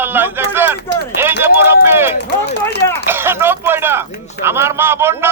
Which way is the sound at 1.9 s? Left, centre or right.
Centre.